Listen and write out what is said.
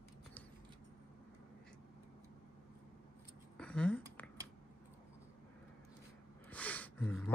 うん。